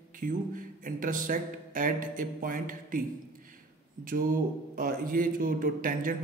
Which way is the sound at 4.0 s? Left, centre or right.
Right.